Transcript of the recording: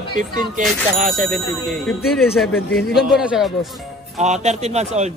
15K tsaka 17K. 15 and 17. Ilan ba na sila, boss? 13 months old.